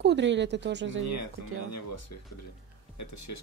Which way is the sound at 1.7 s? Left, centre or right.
Left.